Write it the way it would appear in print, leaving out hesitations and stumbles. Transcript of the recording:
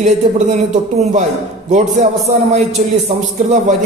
ലേറ്റപ്പെടുന്നതിന് തൊട്ടുമുമ്പായി ഗോഡ്സെ അവസാനമായി ചൊല്ലിയ സംസ്കൃത വരി.